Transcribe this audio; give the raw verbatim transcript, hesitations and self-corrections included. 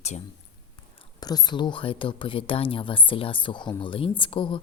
Прослухайте оповідання Василя Сухомлинського.